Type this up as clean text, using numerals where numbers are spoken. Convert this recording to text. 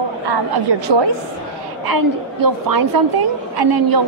of your choice, and you'll find something, and then you'll